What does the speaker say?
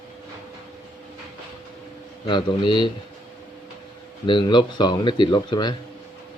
ตรงนี้1ลบ2ได้ติดลบใช่ไหม